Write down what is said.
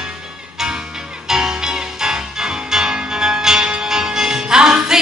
I